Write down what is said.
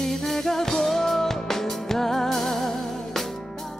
내가 보낸다.